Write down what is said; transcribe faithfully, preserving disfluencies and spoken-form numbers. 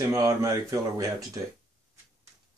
Semi-automatic filler we have today.